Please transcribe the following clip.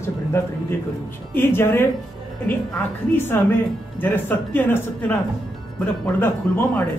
છે, વૃંદા ત્રિવેદીએ કર્યું છે. એ જ્યારે એની આંખની સામે જ્યારે સત્ય અને અસત્યના બધા પડદા ખુલવા માંડે.